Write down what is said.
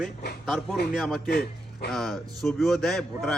তারপর উনি আমাকে ছবিও দেয়, ভোটার।